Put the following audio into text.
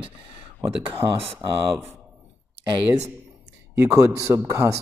What the cos of A is. You could sub cos